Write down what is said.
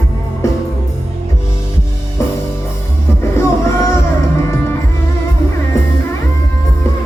โยกเลย